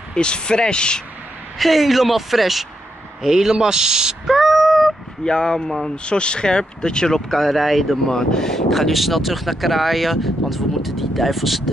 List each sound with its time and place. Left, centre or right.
0.1 s speech: left
1.6 s speech: centre
5.2 s speech: centre
6.0 s speech: left; by 8.0 s centre
8.1 s speech: centre